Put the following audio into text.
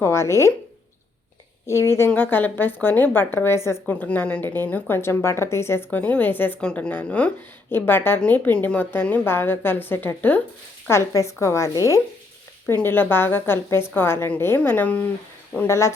ఈ విధంగా కలిపేసుకొని బటర్ వేసేసుకుంటున్నానండి. నేను కొంచెం బటర్ తీసేసుకొని వేసేసుకుంటున్నాను. ఈ బటర్ని పిండి మొత్తాన్ని బాగా కలిసేటట్టు కలిపేసుకోవాలి. పిండిలో బాగా కలిపేసుకోవాలండి. మనం ఉండలా.